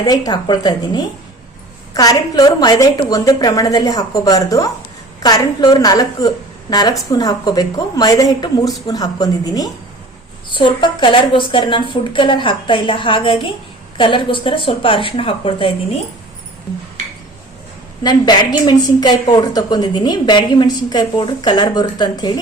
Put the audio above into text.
ಮೈದಾ ಹಿಟ್ಟು ಹಾಕ್ಕೊಳ್ತಾ ಇದ್ದೀನಿ. ಕಾರ್ನ್ ಫ್ಲೋರ್, ಮೈದಾ ಹಿಟ್ಟು ಒಂದೇ ಪ್ರಮಾಣದಲ್ಲಿ ಹಾಕೋಬಾರ್ದು. Corn flour 4 4 spoon ಹಾಕ್ಕೋಬೇಕು. ಮೈದಾ ಹಿಟ್ಟು 3 ಸ್ಪೂನ್ ಹಾಕೊಂಡಿದ್ದೀನಿ. ಸ್ವಲ್ಪ ಕಲರ್ಗೋಸ್ಕರ, ನಾನು ಫುಡ್ ಕಲರ್ ಹಾಕ್ತಾ ಇಲ್ಲ, ಹಾಗಾಗಿ ಕಲರ್ಗೋಸ್ಕರ ಸ್ವಲ್ಪ ಅರಿಶಿನ ಹಾಕೊಳ್ತಾ ಇದ್ದೀನಿ. ನಾನು ಬ್ಯಾಡಗಿ ಮೆಣಸಿನ್ಕಾಯಿ ಪೌಡರ್ ತಗೊಂಡಿದ್ದೀನಿ. ಬ್ಯಾಡಗಿ ಮೆಣಸಿನ್ಕಾಯಿ ಪೌಡರ್ ಕಲರ್ ಬರುತ್ತೆ ಅಂತ ಹೇಳಿ.